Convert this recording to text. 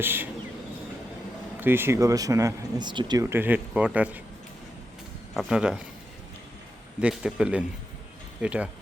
কৃষি গবেষণা ইনস্টিটিউটের হেডকোয়ার্টার আপনারা দেখতে পেলেন। এটা।